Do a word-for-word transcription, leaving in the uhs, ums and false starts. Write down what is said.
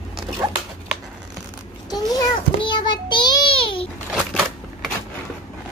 Can you help me, Abati?